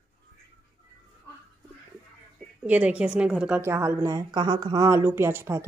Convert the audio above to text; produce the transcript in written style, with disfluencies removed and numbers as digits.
ये देखिए इसने घर का क्या हाल बनाया है, कहाँ कहाँ आलू प्याज फेंके।